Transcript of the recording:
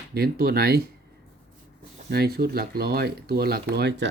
เน้นตัวไหน ในชุดหลักร้อย ตัวหลักร้อยจะ